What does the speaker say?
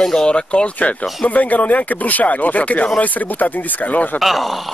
Vengano raccolti, Certo. Non vengano neanche bruciati, perché devono essere buttati in discarica. Lo sappiamo.